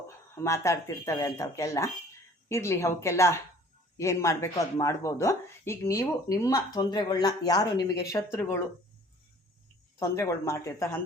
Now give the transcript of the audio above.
ಮಾತಾಡ್ತಿರ್ತವೆ ಅಂತ. ಅವಕ್ಕೆಲ್ಲ ಇರಲಿ, ಅವಕ್ಕೆಲ್ಲ ಏನು ಮಾಡಬೇಕೋ ಅದು ಮಾಡ್ಬೋದು. ಈಗ ನೀವು ನಿಮ್ಮ ತೊಂದರೆಗಳ್ನ, ಯಾರು ನಿಮಗೆ ಶತ್ರುಗಳು ತೊಂದರೆಗಳು ಮಾಡ್ತಿರ್ತಾರೆ.